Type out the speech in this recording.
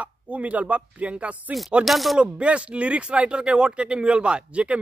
उ मिलल बा प्रियंका सिंह। और जानते लो best lyrics writer के अवार्ड के मिलल बा, जेके।